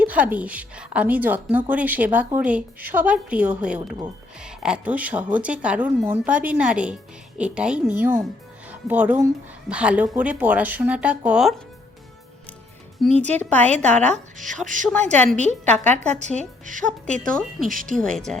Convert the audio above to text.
ভাবিস আমি যত্ন করে সেবা করে সবার প্রিয় হয়ে উঠব। এত সহজে কারোর মন পাবি না রে, এটাই নিয়ম। বরং ভালো করে পড়াশোনাটা কর, নিজের পায়ে দাঁড়া। সবসময় জানবি টাকার কাছে সব তেতো মিষ্টি হয়ে যায়।